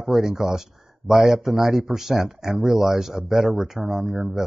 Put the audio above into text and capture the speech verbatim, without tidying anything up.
Operating cost by up to ninety percent and realize a better return on your investment.